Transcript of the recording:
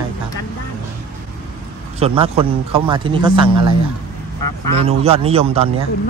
ครับ ส่วนมากคนเขามาที่นี่เขาสั่งอะไรอ่ะ เมนูยอดนิยมตอนเนี้ย